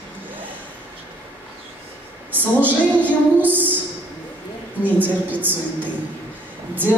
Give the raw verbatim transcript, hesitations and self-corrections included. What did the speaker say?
Служенье муз не терпит суеты.